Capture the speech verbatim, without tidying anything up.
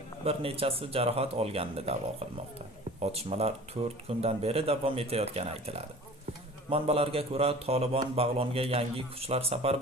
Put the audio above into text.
Bir nechasi jarohat olganini da'vo qilmoqda. Otishmalar to'rt kundan beri davom etayotgani aytiladi. Manbalarga ko'ra, Tolibon Bag'longa yangi kuchlar safar.